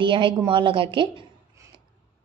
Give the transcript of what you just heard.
दिया है घुमाव लगा के।